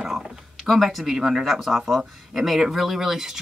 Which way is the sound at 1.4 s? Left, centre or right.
Centre.